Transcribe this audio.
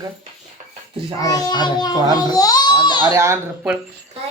तरी अरे अरे तो आण रे. अरे आण रे पळ.